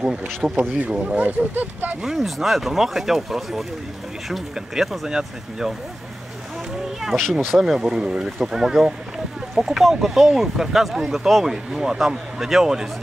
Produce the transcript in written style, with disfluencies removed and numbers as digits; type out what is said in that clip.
Гонках. Что подвигло на это? Ну, не знаю, давно хотел, просто вот решил конкретно заняться этим делом. Машину сами оборудовали или кто помогал? Покупал готовую, каркас был готовый, ну а там доделывали.